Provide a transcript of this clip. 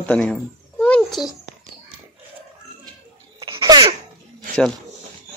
तनी हम। कौन चीज? चल।